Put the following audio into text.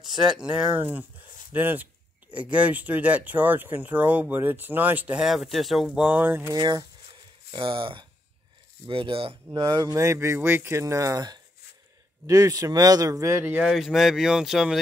Sitting there, and then it goes through that charge control, but it's nice to have at this old barn here. But no, maybe we can do some other videos, maybe on some of